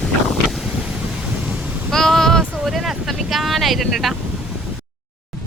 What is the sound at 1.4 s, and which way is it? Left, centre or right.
Waves, centre.